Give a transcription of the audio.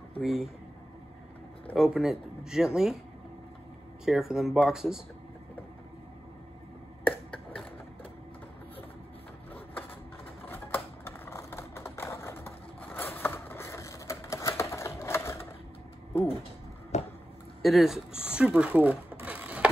We open it gently. Care for them boxes. Ooh, it is super cool.